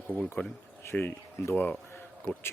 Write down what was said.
কবুল করেন, সেই দোয়া করছি।